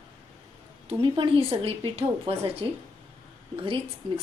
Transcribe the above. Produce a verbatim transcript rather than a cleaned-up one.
तुम्ही पण ही सगळी पिठं उपवासाची घरीच मिक्स.